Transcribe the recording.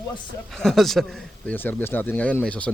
Ito yung service natin ngayon. May susunod.